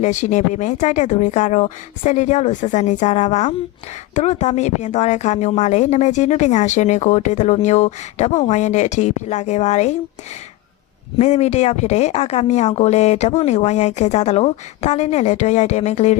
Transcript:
လည်းရှိနေပေမဲ့ကြိုက်တဲ့သူတွေကတော့ဆယ်လီတယောက်လိုဆက်ဆံနေကြတာပါ။သူတို့သားမီးအပြင်သွားတဲ့အခါမျိုးမှာလည်းနာမည်ကြီးအနုပညာရှင်တွေကိုတွေ့သလိုမျိုးဓာတ်ပုံဝိုင်းရတဲ့အထိဖြစ်လာခဲ့ပါတယ်။မင်းသမီးတယောက်ဖြစ်တဲ့အာကာမြင့်အောင်ကိုလည်းဓာတ်ပုံတွေဝိုင်းရိုက်ခဲ့ကြသလိုသားလေးနဲ့လည်းတွဲရိုက်တဲ့မိန်းကလေး။